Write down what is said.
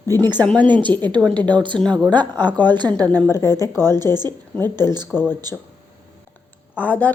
దీనికి సంబంధించి ఎటువంటి డౌట్స్ ఉన్నా కూడా ఆ కాల్ సెంటర్ నెంబర్కి అయితే కాల్ చేసి మీరు తెలుసుకోవచ్చు. ఆధార్.